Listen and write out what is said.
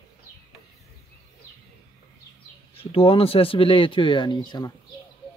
Şu doğanın sesi bile yetiyor yani insana.